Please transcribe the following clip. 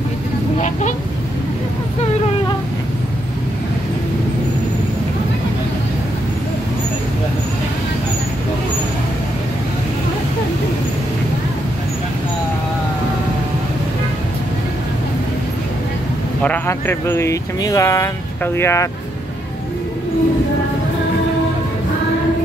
Orang antre beli cemilan, kita lihat.